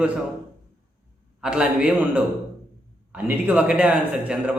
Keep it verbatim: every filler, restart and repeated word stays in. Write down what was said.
కోసం అట్లాంటివి ఏమి ఉండవు. అన్నిటికీ ఒకటే ఆన్సర్ చంద్రబాబు.